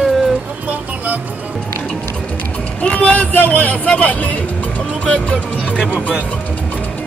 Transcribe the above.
Ụmụ eze nwe ya sabali olumekelu.